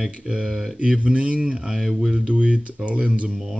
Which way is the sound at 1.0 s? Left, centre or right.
Right.